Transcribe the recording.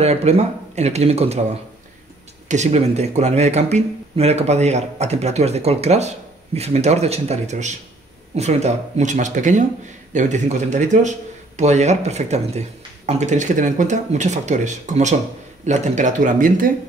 Era el problema en el que yo me encontraba, que simplemente con la nevera de camping no era capaz de llegar a temperaturas de cold crash mi fermentador de 80 litros. Un fermentador mucho más pequeño, de 25 o 30 litros, puede llegar perfectamente. Aunque tenéis que tener en cuenta muchos factores, como son la temperatura ambiente.